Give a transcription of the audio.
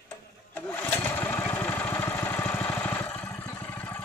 (no speech)